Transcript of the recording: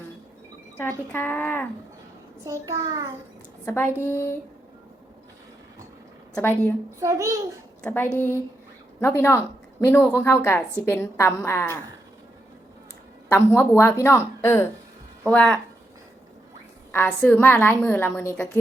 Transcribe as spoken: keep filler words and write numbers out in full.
สวัสดีค่ะ ใช่ก้า สบายดี สบายดี สวัสดี สบายดีเนาะพี่น้อง เมนูของเฮากะสิเป็นตำอ่าตำหัวบัวพี่น้อง เออ เพราะว่า อ่าซื้อมาหลายมื้อละมื้อนี้ก็คือ